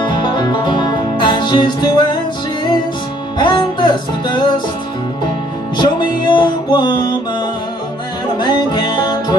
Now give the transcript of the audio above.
Ashes to ashes and dust to dust. Show me a woman that a man can trust.